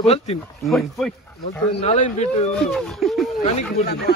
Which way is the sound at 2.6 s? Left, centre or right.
Centre.